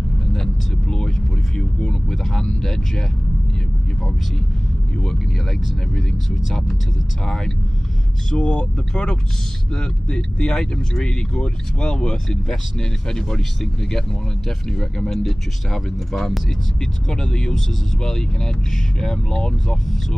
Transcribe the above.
and then to blow it. But if you're going up with a hand edger, you've obviously, you're working your legs and everything, so it's adding to the time. So the products, the item's really good. It's well worth investing in. If anybody's thinking of getting one, I definitely recommend it just to have in the van. It's got other uses as well. You can edge lawns off, so.